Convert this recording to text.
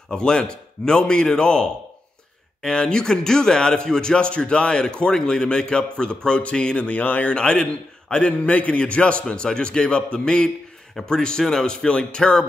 of Lent, no meat at all. And you can do that if you adjust your diet accordingly to make up for the protein and the iron. I didn't make any adjustments. I just gave up the meat, and pretty soon I was feeling terrible.